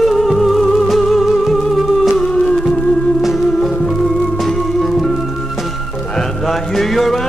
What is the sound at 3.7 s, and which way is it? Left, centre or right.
Music, centre.